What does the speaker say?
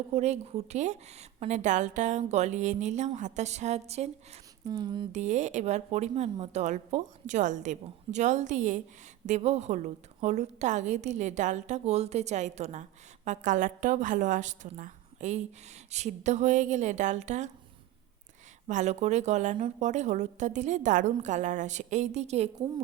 করে ঘুটিয়ে মানে ডালটা গলিয়ে নিলাম হাতার সাহায্যে। দিয়ে এবার পরিমাণ মতো অল্প জল দেব। জল দিয়ে দেব হলুদ। হলুদটা আগে দিলে ডালটা গলতে চাইতো না বা কালারটাও ভালো আসতো না। এই সিদ্ধ হয়ে গেলে ডালটা ভালো করে গলানোর পরে হলুদটা দিলে দারুণ কালার আসে। এইদিকে কুমড়ো।